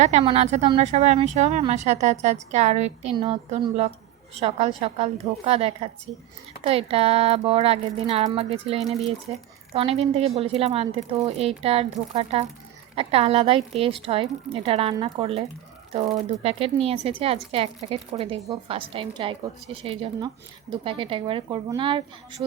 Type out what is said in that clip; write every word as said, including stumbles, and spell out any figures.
কেমন আছো তোমরা সবাই? আমি সবাই আমার সাথে আছে। আজকে আরও একটি নতুন ব্লগ, সকাল সকাল ধোকা দেখাচ্ছি। তো এটা বর আগের দিন আরামবাগ গেছিলো, এনে দিয়েছে। তো অনেক দিন থেকে বলেছিলাম আনতে। তো এইটার ধোকাটা একটা আলাদাই টেস্ট হয় এটা রান্না করলে। তো দু প্যাকেট নিয়ে এসেছে, আজকে এক প্যাকেট করে দেখবো, first time try করছি, সেই জন্য দু প্যাকেট একবারে করবো না। আর।